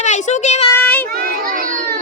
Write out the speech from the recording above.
શું કહેવાય?